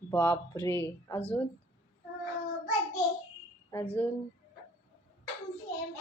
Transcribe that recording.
बापरे, अजून? बर्थडे. अजून?